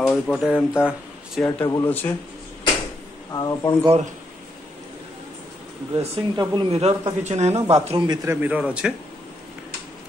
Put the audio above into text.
ଆଉ ଏପଟେ ଏନ୍ତା ଚେୟାର ଟେବୁଲ ଅଛେ। ଆଉ ଆପଣଙ୍କର dressing table mirror ତ କିଛି ନାହିଁ ନା, ବାଥରୁମ ଭିତରେ ମିରର ଅଛେ।